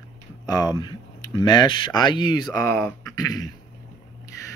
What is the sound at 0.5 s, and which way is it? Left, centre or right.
Speech, centre.